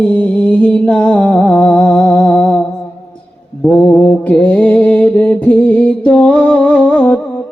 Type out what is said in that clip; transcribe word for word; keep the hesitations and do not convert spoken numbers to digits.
বুকের ভিতর।